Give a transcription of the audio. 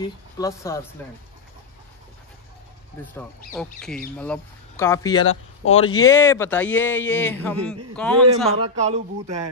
Plus Saarland this dog. Okay, मतलब काफी ज्यादा। और ये बताइए, ये हम कौन सा? हमारा कालू भूत है।